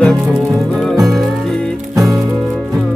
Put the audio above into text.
Kore.